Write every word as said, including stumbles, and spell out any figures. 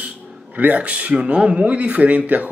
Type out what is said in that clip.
Reaccionó muy diferente a